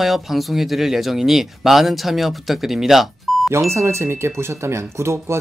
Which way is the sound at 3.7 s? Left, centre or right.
Right.